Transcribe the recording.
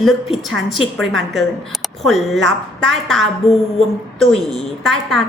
ลึกผิดชั้นฉีดปริมาณเกิน ผลลัพธ์ใต้ตาบวมตุ๋ยใต้ตา